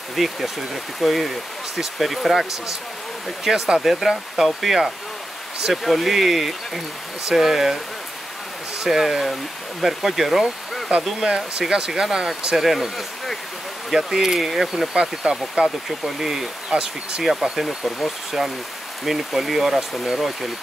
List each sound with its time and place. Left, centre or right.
0.1 s speech: centre
3.4 s speech: centre
8.8 s speech: centre
11.2 s speech: centre
12.5 s speech: centre
15.0 s speech: centre